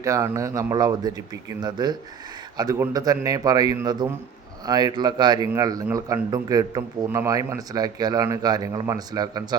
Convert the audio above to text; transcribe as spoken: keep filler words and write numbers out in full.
ആണ് നമ്മൾ അവതരിപ്പിക്കുന്നത്. അതുകൊണ്ട് തന്നെ പറയുന്നതും ആയിട്ടുള്ള കാര്യങ്ങൾ നിങ്ങൾ കണ്ടും കേട്ടും പൂർണ്ണമായി മനസ്സിലാക്കിയാലാണ് കാര്യങ്ങൾ മനസ്സിലാക്കാൻ സാധിക്കുക.